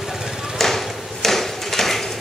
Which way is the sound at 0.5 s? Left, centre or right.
Centre.